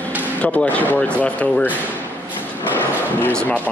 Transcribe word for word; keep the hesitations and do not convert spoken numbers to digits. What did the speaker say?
A couple extra boards left over. Use them up.